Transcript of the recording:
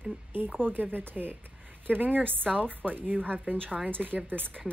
An equal give and take. Giving yourself what you have been trying to give this connection.